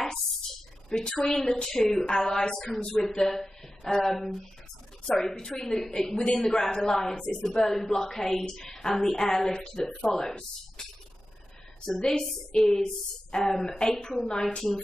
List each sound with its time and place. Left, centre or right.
0.8 s a woman's voice: centre
11.8 s a woman's voice: centre